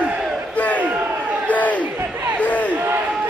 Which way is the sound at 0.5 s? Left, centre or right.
Left.